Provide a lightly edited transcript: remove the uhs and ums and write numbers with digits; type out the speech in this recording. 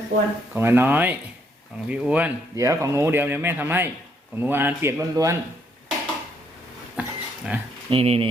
อ้วน ของไอ้น้อย ของพี่อ้วน เดี๋ยวของหนูเดี๋ยวแม่ทำให้ ของหนูอาหารเปียกล้วนๆนะนี่นี่นี่